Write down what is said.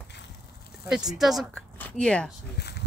It doesn't, yeah.